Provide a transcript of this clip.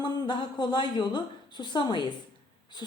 Daha kolay yolu susamayız.